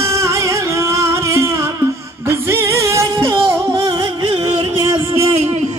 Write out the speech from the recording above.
Bizi yolni yurgazgay.